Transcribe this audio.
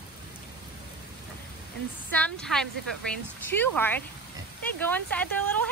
And sometimes if it rains too hard, they go inside their little